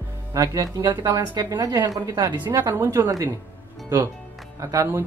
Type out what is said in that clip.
Nah, kita tinggal kita landscapein aja handphone kita. Di sini akan muncul nanti nih. Tuh, akan muncul.